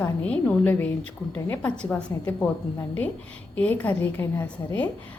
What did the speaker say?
కానీ నూనెలో వేయించుకుంటేనే పచ్చివాసన అయితే పోతుందండి. ఏ కర్రీకైనా సరే.